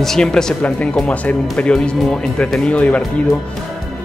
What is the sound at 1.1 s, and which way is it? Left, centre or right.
Speech, left.